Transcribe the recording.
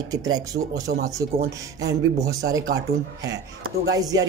कित्रेक्सु, ओसोमात्सुकोन and भी बहुत सारे कार्टून है। तो गाइज यार।